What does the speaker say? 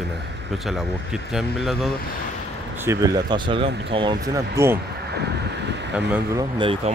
Ko'chalar bo'lib ketgan biladi. Shebellar tashlangan, bu tomonimiz yana dom. Hamma bilan nari.